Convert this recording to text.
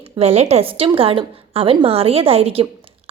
വല്ല ടെസ്റ്റും കാണും. അവൻ മാറിയതായിരിക്കും.